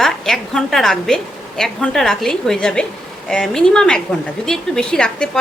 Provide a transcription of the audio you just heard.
1 ঘন্টা রাখবে, 1 ঘন্টা রাখলেই হয়ে যাবে, মিনিমাম 1 ঘন্টা। যদি একটু বেশি রাখতে পারো।